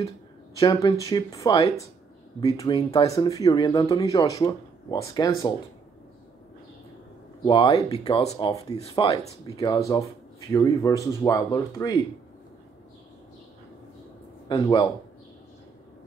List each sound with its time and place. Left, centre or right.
0.6 s speech: centre
7.4 s speech: centre
14.5 s speech: centre